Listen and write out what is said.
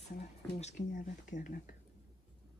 Nyújtsd ki nyelved, kérlek.